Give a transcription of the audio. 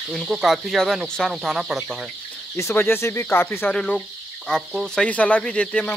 तो इनको काफ़ी ज़्यादा नुकसान उठाना पड़ता है। इस वजह से भी काफ़ी सारे लोग आपको सही सलाह भी देते हैं। मैं।